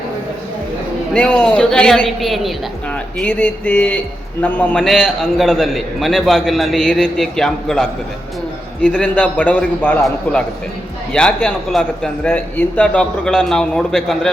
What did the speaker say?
ನೀವು sugar, BP ಏನಿಲ್ಲ. ಈ ರೀತಿ ನಮ್ಮ ಮನೆ ಅಂಗಳದಲ್ಲಿ, ಮನೆ ಬಾಗಿಲಿನಲ್ಲಿ ಈ ರೀತಿಯ ಕ್ಯಾಂಪ್ಗಳಾಗ್ತದೆ. ಇದರಿಂದ ಬಡವರಿಗೆ ಭಾಳ ಅನುಕೂಲ ಆಗುತ್ತೆ. ಯಾಕೆ ಅನುಕೂಲ ಆಗುತ್ತೆ ಅಂದರೆ, ಇಂಥ ಡಾಕ್ಟ್ರುಗಳನ್ನ ನಾವು ನೋಡಬೇಕಂದ್ರೆ.